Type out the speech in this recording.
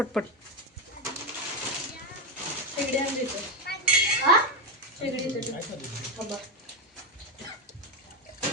पटपट. शेगडी आणली इथं. शेगडी इथं. थांबा.